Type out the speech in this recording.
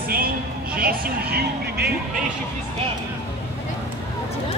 Já surgiu o primeiro peixe fisgado.